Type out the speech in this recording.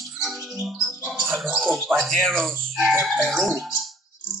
A los compañeros de Perú.